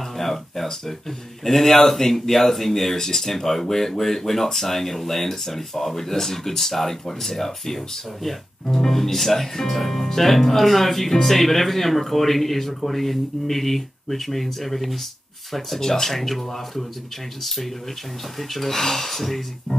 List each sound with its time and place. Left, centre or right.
0.0 s a sound: centre
0.7 s speech: centre
15.8 s speech: centre
19.7 s music: left